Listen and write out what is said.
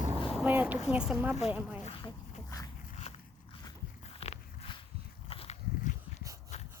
Моя тут не сама, бо я маю щось.